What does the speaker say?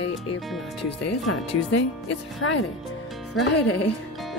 April, not Tuesday, it's not Tuesday, it's Friday. Friday.